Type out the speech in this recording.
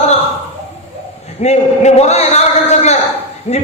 నీ మొర ఆయన ఆలకించట్లే. నీ.